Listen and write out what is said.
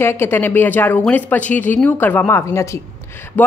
કે તેને 2019 પછી રિન્યૂ કરવામાં આવી નથી.